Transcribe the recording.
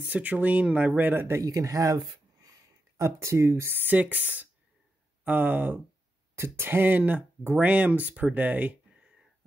Citrulline, and I read that you can have up to 6 to 10 grams per day.